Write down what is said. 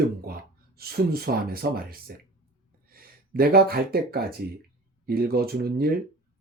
믿음과 순수함에서 말일세. 내가 갈 때까지 읽어주는 일,